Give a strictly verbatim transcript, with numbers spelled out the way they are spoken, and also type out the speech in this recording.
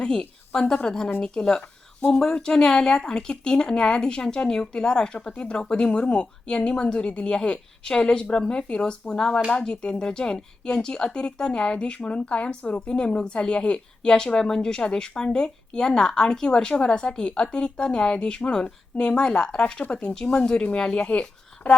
पंतप्रधानांनी केलं. मुंबई उच्च न्यायालयात आणखी तीन न्यायाधीशांच्या नियुक्तीला राष्ट्रपती द्रौपदी मुर्मू यांनी मंजुरी दिली आहे. शैलेश ब्रह्मे, फिरोज पुनावाला, जितेंद्र जैन यांची अतिरिक्त न्यायाधीश म्हणून कायमस्वरूपी नेमणूक झाली आहे. याशिवाय मंजुषा देशपांडे यांना आणखी वर्षभरासाठी अतिरिक्त न्यायाधीश म्हणून नेमायला राष्ट्रपतींची मंजुरी मिळाली आहे.